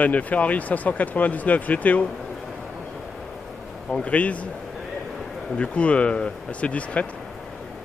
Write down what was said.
Une Ferrari 599 GTO en grise, du coup assez discrète.